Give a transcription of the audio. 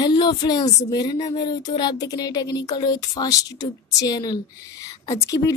Hello friends, मेरा नाम है रोहित और आप देख रहे हैं technical Rohit fast YouTube channel. आज की वीडियो।